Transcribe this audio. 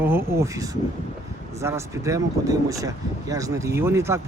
Офісу. Зараз підемо, подивимося, як знайти. І вони так.